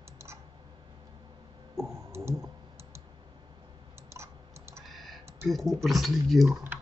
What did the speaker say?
Опять не проследил.